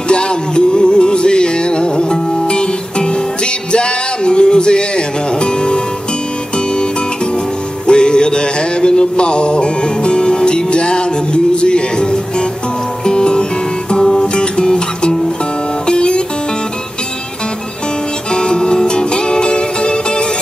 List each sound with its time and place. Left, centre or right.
0.1 s music: left
7.8 s music: left
18.3 s music: left